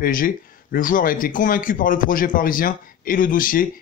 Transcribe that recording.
PSG. Le joueur a été convaincu par le projet parisien et le dossier.